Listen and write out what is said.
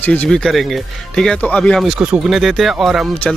चीज़ भी करेंगे, ठीक है। तो अभी हम इसको सूखने देते हैं और हम चलते।